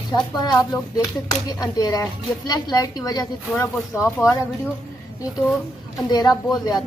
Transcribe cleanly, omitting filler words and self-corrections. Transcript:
छत पर आप लोग देख सकते हैं कि अंधेरा है। ये फ्लैश लाइट की वजह से थोड़ा बहुत साफ आ रहा है वीडियो, नहीं तो अंधेरा बहुत ज़्यादा।